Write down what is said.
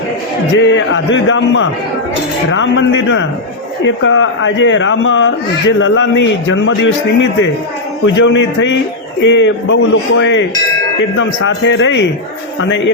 જે આધોઈ ગામમાં રામ મંદિરના એક આજે રામ જે લલાની જન્મદિવસ નિમિત્તે ઉજવણી થઈ, એ બહુ લોકોએ એકદમ સાથે રહી અને.